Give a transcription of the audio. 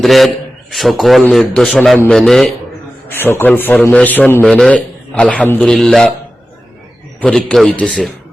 কেন্দ্রের সকল নির্দেশনা মেনে, সকল ফরমেশন মেনে আলহামদুলিল্লাহ পরীক্ষা হইতেছে।